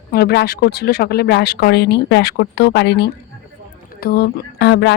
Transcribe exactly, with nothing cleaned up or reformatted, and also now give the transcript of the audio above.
Brush করছিল, সকালে brush করেনি, ব্রাশ করতেও পারেনি। তো ব্রাশ।